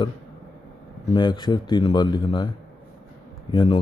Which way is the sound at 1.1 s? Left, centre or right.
Centre.